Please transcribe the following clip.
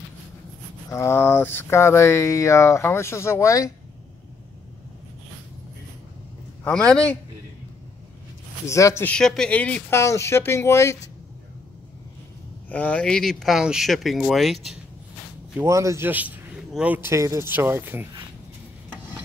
It's got a, how much does it weigh? How many? Is that the shipping, 80 pound shipping weight? 80 pound shipping weight. If you want to just rotate it so I can.